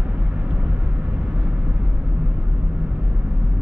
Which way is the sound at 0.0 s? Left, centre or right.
Right.